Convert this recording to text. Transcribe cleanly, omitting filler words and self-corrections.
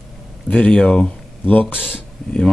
video looks. You